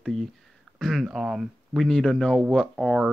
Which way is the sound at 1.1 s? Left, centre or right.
Centre.